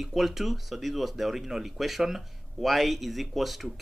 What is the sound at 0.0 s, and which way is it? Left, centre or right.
Speech, centre.